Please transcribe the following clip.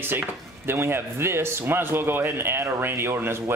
Then we have this. We might as well go ahead and add our Randy Orton as well.